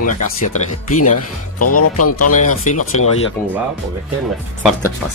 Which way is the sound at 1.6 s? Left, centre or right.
Left.